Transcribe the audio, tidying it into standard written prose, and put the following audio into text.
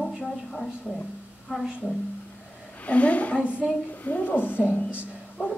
Don't judge harshly. And then I think little things. What